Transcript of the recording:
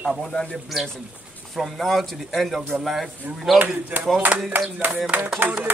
Abundantly blessing. From now to the end of your life, you will not be defaulted in the name of Jesus.